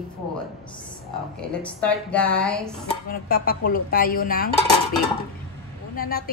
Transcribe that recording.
Foods. Okay, let's start, guys. So, nagpapakulo tayo ng tubig. Una natin.